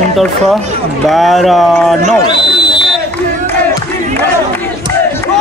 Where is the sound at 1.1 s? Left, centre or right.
Centre.